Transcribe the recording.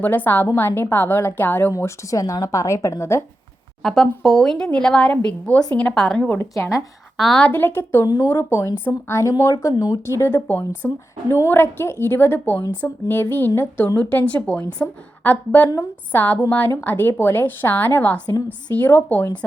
അതുപോലെ സാബുമാന്റെയും പാവകളൊക്കെ ആരോ മോഷ്ടിച്ചു എന്നാണ് പറയപ്പെടുന്നത്. അപ്പം പോയിന്റ് നിലവാരം ബിഗ് ബോസ് ഇങ്ങനെ പറഞ്ഞു കൊടുക്കുകയാണ്. ആദിലയ്ക്ക് 90 പോയിൻറ്റ്സും അനുമോൾക്ക് 120 പോയിൻറ്റ്സും നൂറയ്ക്ക് 20 പോയിൻറ്റ്സും നെവീന് 95 പോയിൻറ്റ്സും അക്ബറിനും സാബുമാനും അതേപോലെ ഷാനവാസിനും 0 പോയിൻറ്റ്സ്.